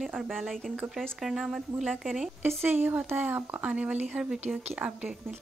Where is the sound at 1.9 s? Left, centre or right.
Centre.